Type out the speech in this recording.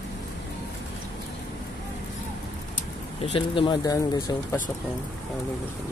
So sila dumadaan guys, so pasok ko.